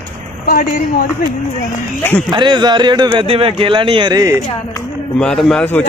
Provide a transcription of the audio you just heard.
पहाड़ी मौत पेई जंदी। अरे सारे अड़ू पैदी, मैं अकेला नहीं है रे। मैं तो सोचा।